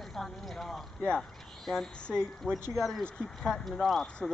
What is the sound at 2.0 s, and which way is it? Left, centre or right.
Speech, centre.